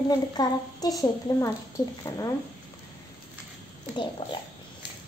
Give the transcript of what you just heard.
എന്നിട്ട് കറക്റ്റ് ഷേപ്പിൽ മടക്കിയെടുക്കണം, ഇതേപോലെ.